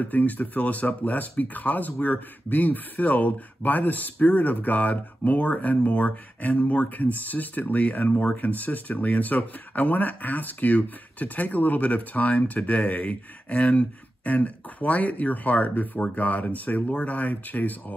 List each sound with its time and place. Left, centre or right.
0.0 s speech: left